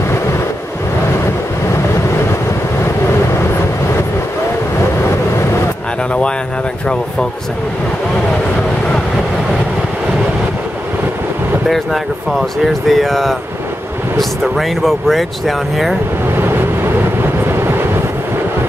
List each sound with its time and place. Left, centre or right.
11.7 s speech: centre
14.4 s speech: centre
17.2 s vehicle: right